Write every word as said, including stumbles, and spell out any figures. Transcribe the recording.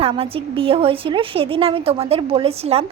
সামাজিক বিয়ে হয়েছিল, সেদিন আমি তোমাদের বলেছিলাম।